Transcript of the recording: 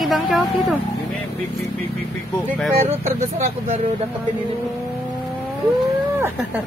Bang Coki tuh. Ini big big big big big Bu. Big Peru terbesar aku baru dapetin ini, Bu.